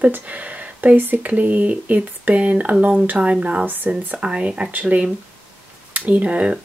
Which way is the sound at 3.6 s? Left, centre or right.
Right.